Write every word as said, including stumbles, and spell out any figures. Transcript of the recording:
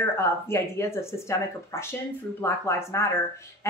Of the ideas of systemic oppression through Black Lives Matter.